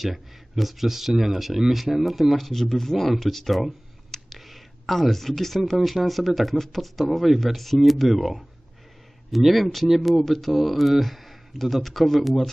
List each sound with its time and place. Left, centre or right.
0.0 s speech: centre